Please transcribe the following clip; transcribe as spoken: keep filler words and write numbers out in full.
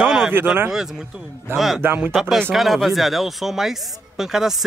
No ouvido, né? Coisa, muito... Mano, Dá, dá muita pressão a pancada, no ouvido. Rapaziada, é o som mais pancada.